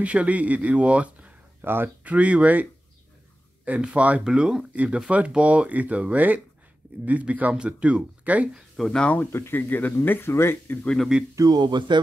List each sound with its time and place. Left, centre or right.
0.0 s speech: centre
3.8 s speech: centre
8.5 s speech: centre
9.0 s speech: left
11.3 s speech: right